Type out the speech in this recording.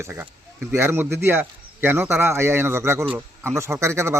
গেছে গা। কিন্তু এর মধ্যে দিয়া কেন তারা আইয়া এনে ঝগড়া করলো? আমরা সরকারি কাছে।